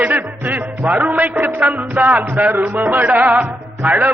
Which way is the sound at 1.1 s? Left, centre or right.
Right.